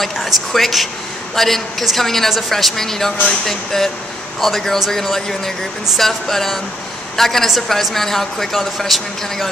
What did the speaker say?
Like as quick. I didn't, because coming in as a freshman, you don't really think that all the girls are going to let you in their group and stuff. But that kind of surprised me on how quick all the freshmen kind of got.